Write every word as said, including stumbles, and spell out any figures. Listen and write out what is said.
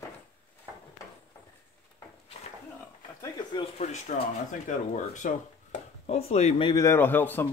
Yeah, I think it feels pretty strong. I think that'll work. So hopefully maybe that'll help somebody.